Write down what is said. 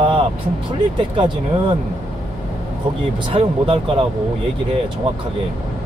붐 풀릴 때까지는 거기 사용 못 할 거라고 얘기를 해, 정확하게.